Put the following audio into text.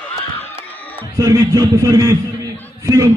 Service, jump service Shivam.